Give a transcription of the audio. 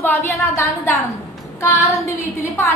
ഭാവിയാണ്, അതാണ് ഇതാണെന്ന്. കാറുണ്ട് വീട്ടില്.